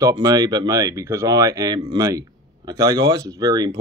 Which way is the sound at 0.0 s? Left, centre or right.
Centre.